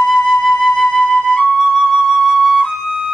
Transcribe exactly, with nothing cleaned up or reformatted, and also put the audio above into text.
(no speech)